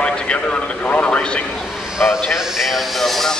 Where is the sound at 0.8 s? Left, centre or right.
Left.